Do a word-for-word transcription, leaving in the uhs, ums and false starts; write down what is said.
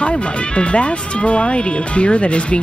Highlight the vast variety of beer that is being